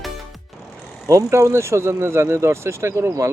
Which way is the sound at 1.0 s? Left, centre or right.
Right.